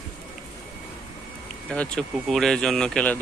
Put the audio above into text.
এটা হচ্ছে কুকুরের জন্য খেলা।